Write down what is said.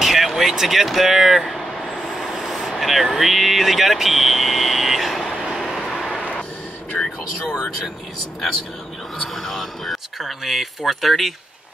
Can't wait to get there. And I really got to pee. Jerry calls George and he's asking him, what's going on, where. It's currently 4:30.